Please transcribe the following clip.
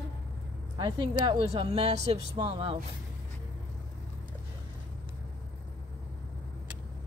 I think that was a massive smallmouth.